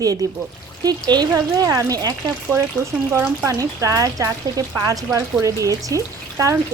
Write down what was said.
দিয়ে দিব। ঠিক এইভাবে আমি 1 কাপ করে কুসুম গরম পানি প্রায় 4 থেকে 5 বার করে দিয়েছি, কারণ।